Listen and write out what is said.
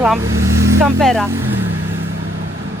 Z kampera.